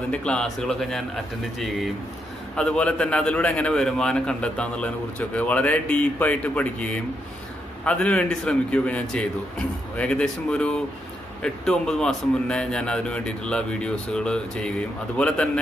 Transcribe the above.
അതിന്റെ ക്ലാസ്സുകളൊക്കെ ഞാൻ അറ്റൻഡ് ചെയ്യുകയും അതുപോലെ തന്നെ അതിലൂടെ എങ്ങനെ വരുമാനം കണ്ടെത്താമെന്നുള്ളതിനെ കുറിച്ചൊക്കെ വളരെ ഡീപ്പായിട്ട് പഠിക്കുകയും അതിനുവേണ്ടി ശ്രമിക്കുകയൊക്കെ ഞാൻ ചെയ്തു. ഏകദേശം ഒരു 8-9 മാസം മുന്നേ ഞാൻ അതിനു വേണ്ടിയിട്ടുള്ള വീഡിയോസുകൾ ചെയ്യുകയും അതുപോലെ തന്നെ.